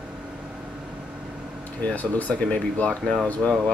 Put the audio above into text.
Okay, yeah, so it looks like it may be blocked now as well.